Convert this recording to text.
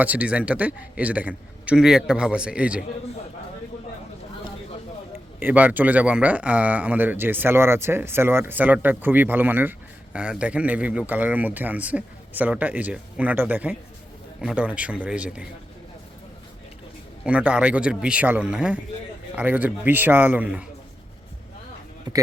আছে ডিজাইনটাতে। এই যে দেখেন, চুনরি একটা ভাব আছে। এই যে এবার চলে যাব আমরা আমাদের যে সালোয়ার আছে, সালোয়ারটা খুবই ভালো মানের। দেখেন, নেভি ব্লু কালারের মধ্যে আনছে সালোয়ারটা। এই যে ওনাটা দেখায়, ওনাটা অনেক সুন্দর। এই যে দেখেন, ওনাটা 2.5 গজের বিশাল ওড়না। হ্যাঁ, 2.5 গজের বিশাল ওড়না। ওকে।